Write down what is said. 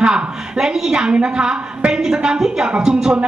ค่ะ และมีอีกอย่างหนึ่งนะคะ เป็นกิจกรรมที่เกี่ยวกับชุมชน